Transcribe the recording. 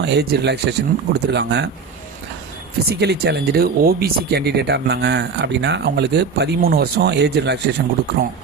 Age relaxation கொடுத்துருக்காங்க. Physically challenge OBC கேண்டிடேட்டாக இருந்தாங்க அப்படின்னா அவங்களுக்கு 13 வருஷம் ஏஜ் ரிலாக்ஸேஷன் கொடுக்குறோம்.